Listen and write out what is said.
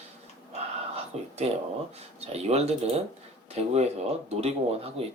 막 하고 있대요. 자, 이월드는 대구에서 놀이공원 하고.